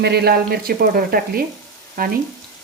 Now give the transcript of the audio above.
लाल मिरची पावडर टाकली आणि.